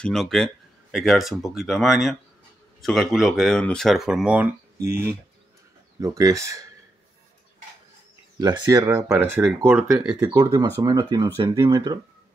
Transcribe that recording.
Sino que hay que darse un poquito de maña. Yo calculo que deben de usar formón y lo que es la sierra para hacer el corte. Este corte más o menos tiene un centímetro.